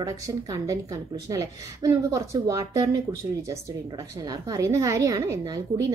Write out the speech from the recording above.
Introduction, content, conclusion അല്ലേ. അപ്പോൾ നമുക്ക് കുറച്ച് വാട്ടറിനെ കുറിച്ചൊരു ജസ്റ്റ് ഒരു ഇൻട്രൊഡക്ഷൻ, എല്ലാവർക്കും അറിയുന്ന കാര്യമാണ്, എന്നാൽ കൂടി.